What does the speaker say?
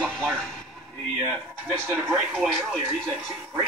Player. He missed in a breakaway earlier. He's had two great.